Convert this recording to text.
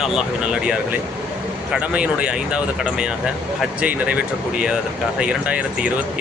அல்லாஹ்வின் நல்லடியார்களே, கடமையினுடைய ஐந்தாவது கடமையாக ஹஜ்ஜை நிறைவேற்றக்கூடியதற்காக 2020.